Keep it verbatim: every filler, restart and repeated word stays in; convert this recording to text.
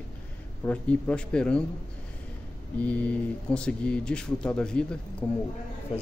Ir prosperando e conseguir desfrutar da vida, como